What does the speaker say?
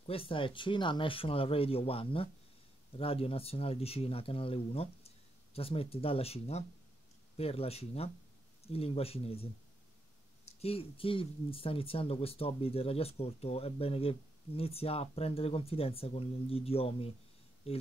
Questa è China National Radio 1, Radio Nazionale di Cina, canale 1, trasmette dalla Cina, per la Cina, in lingua cinese. Chi sta iniziando questo hobby del radioascolto è bene che inizi a prendere confidenza con gli idiomi e il